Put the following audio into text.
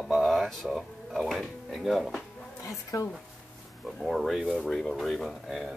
My eye, so I went and got them. That's cool. But more Reba, Reba, Reba, and